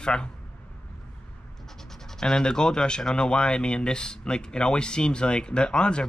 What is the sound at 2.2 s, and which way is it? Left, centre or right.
Speech, centre.